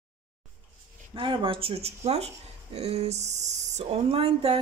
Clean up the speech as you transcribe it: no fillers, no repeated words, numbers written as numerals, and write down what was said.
Merhaba çocuklar. Online ders.